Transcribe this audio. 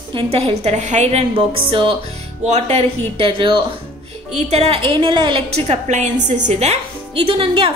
ಎಂತ ಹೇಳ್ತಾರೆ, iron box, water heater, ಈ ಥರ ಏನೆಲ್ಲ ಎಲೆಕ್ಟ್ರಿಕ್ ಅಪ್ಲಯನ್ಸಸ್ ಇದೆ ಇದು ನನಗೆ.